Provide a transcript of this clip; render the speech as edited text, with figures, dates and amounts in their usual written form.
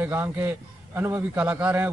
गांव के अनुभवी कलाकार हैं।